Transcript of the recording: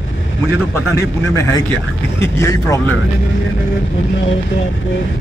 मुझे तो पता नहीं पुणे में है क्या, यही प्रॉब्लम है। पुणे में अगर घूमना हो तो आपको।